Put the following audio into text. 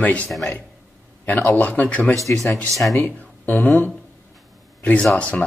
İstəmək. Yəni Allahdan kömək istəyirsən ki, səni onun rizasına.